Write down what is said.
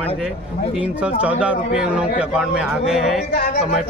से 314 रुपये उन लोगों के अकाउंट में आ गए हैं। तो मैं।